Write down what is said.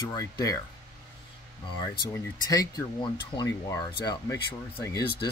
Right there. All right, so when you take your 120 wires out, make sure everything is